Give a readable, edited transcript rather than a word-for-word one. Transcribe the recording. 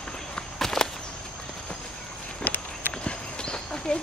Okay.